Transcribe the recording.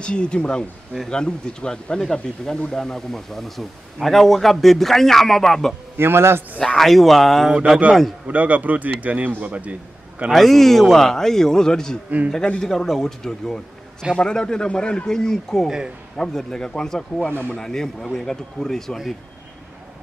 Timu rangu, ndikandikudze chikwadi, pane kabhebhi kandikudanako mazuva ano so. Akauka kabhebhi kanyama baba. Nyama last. Aiwa, but manje Uda ukaprotecta nembwa pateni. Aiwa, aiwa, unoziva kuti chii? Kakanditi karoda hot dog ona. Saka pandada kutoenda kumaraini kwenyuko, ndabvunza kuti ndakakwanisa kuwana munhu ane mbwa yako yakatokurisa, wanditi.